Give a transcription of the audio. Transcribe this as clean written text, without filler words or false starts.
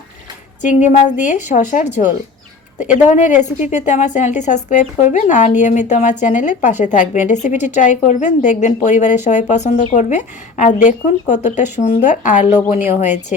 চিংড়ি মাছ দিয়ে শশার ঝোল। তো এ ধরনের রেসিপি পেতে আমার চ্যানেলটি সাবস্ক্রাইব করবেন আর নিয়মিত আমার চ্যানেলের পাশে থাকবেন। রেসিপিটি ট্রাই করবেন, দেখবেন পরিবারের সবাই পছন্দ করবে। আর দেখুন কতটা সুন্দর আর লোভনীয় হয়েছে।